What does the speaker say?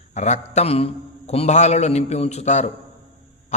రక్తం కుంభాలలో నింపి ఉంచుతారు.